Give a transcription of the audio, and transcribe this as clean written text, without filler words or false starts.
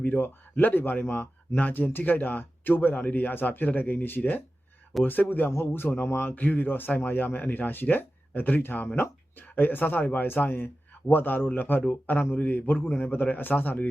ပြီးတော့လက်တွေပါတွေမှာနာကျင်ထိခိုက်တာကျိုးပဲ့တာလေးတွေအစားဖြစ်တဲ့ကိန်းတွေရှိတယ်။ဟိုစိတ်ပူတရားမဟုတ်ဘူးဆိုရင်တော့မှဂယူတွေတော့စိုက်มาရမယ်အနေထားရှိတယ်။အဲသတိထားရမယ်နော်။အဲအစားအစာတွေပါစားရင်ဝက်သားတို့လက်ဖက်တို့အဲ့ဒါမျိုးလေးတွေဘုတ်တခုနဲ့ပတ်သက်တဲ့အစားအစာလေး။